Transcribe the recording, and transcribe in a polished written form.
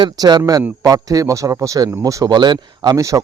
Chairman প্রার্থী মোশাররফ হোসেন মুসু বলেন, আমি।